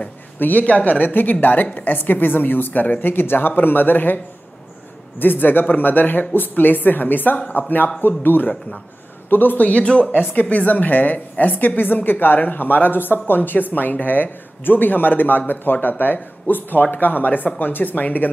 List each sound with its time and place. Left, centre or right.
0.4 s a woman's voice: left
5.2 s a woman's voice: left
9.7 s a woman's voice: left